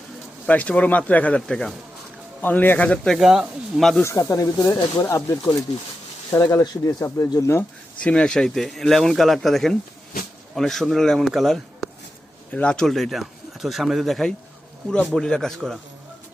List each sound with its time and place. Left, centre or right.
0.4 s speech: left
2.4 s speech: left
3.2 s speech: centre
4.0 s speech: left
8.0 s speech: centre
12.5 s a man's voice: centre
12.9 s a man's voice: centre